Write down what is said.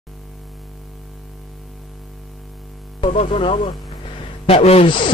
That was.